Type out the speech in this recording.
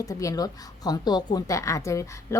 ทะเบียนรถของตัวคุณแต่อาจจะระ